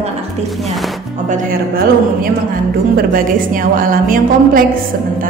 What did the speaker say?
Aktifnya. Obat herbal umumnya mengandung berbagai senyawa alami yang kompleks, sementara